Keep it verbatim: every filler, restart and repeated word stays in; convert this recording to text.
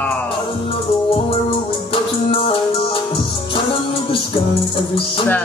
Another one, where will we go tonight? Tryna make the sky every single.